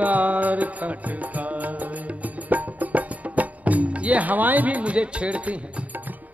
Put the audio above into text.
खटकाए। ये हवाएं भी मुझे छेड़ती हैं।